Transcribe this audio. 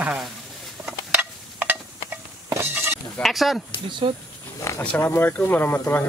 Action. Assalamualaikum warahmatullahi.